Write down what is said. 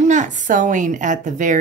I'm not sewing at the very